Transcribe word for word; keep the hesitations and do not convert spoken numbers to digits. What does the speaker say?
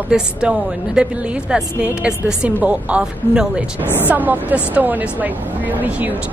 The stone. They believe that snake is the symbol of knowledge. Some of the stone is like really huge.